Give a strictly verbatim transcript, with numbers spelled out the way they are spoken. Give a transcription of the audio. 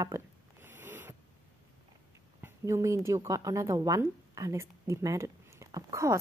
Happen. You mean you got another one? Alex demanded. Of course.